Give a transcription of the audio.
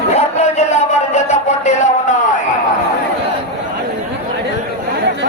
కర్నూలు జిల్లా వారి జత పోటీలో ఉన్నాయి.